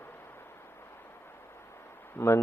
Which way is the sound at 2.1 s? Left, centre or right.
Left.